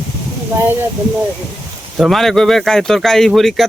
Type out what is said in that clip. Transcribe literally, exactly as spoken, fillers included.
বাইরে তোমার তোর মারে কইবে কাই তোর কাই পরীক্ষা।